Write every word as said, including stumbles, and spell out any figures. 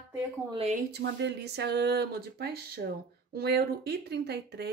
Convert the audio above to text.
Latte com leite, uma delícia, amo de paixão. um euro e trinta e três.